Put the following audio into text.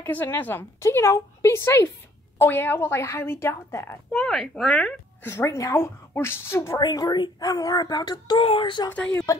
Mechanism to, you know, be safe. Oh yeah, well I highly doubt that. Why? Right? Because right now, we're super angry and we're about to throw ourselves at you. But